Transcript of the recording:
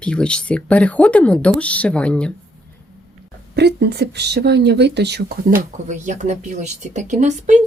Пілочці. Переходимо до зшивання. Принцип зшивання виточок однаковий як на пілочці, так і на спинці.